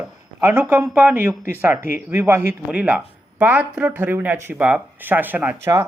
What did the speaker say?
अनुकंपा नियुक्तीसाठी विवाहित मुलीला पात्र ठरविण्याची बाब शासनाच्या.